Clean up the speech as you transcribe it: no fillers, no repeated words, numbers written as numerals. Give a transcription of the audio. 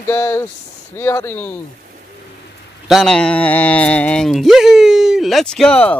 Guys, lihat ini. Taneng. Yihi, let's go.